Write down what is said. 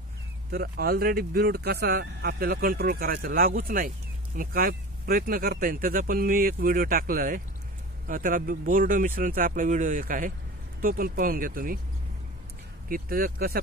तर ऑलरेडी बिरूड कसा आपल्याला कंट्रोल करायचा, लागूच नाही, मग काय प्रयत्न करता येईल त्याचा पण मी एक व्हिडिओ टाकला आहे. त्याला बोर्डो मिश्रणचा आपला व्हिडिओ एक आहे, तो पण पाहून घ्या तुम्ही की ते कशा.